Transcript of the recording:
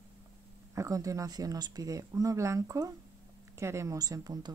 A continuación nos pide uno blanco que haremos en punto.